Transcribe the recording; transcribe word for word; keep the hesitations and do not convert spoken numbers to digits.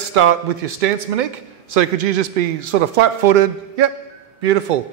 Start with your stance, Monique. So could you just be sort of flat-footed? Yep, beautiful.